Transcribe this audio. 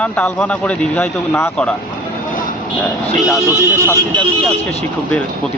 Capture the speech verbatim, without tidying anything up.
টালবাহানা করে দীর্ঘায়িত না করা, সেই দোষীদের শাস্তি দাবি আজকে শিক্ষকদের প্রতি।